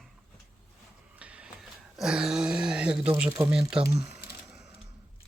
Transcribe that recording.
Jak dobrze pamiętam,